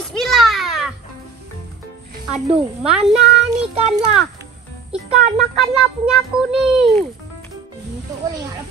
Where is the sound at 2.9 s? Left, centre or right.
Centre.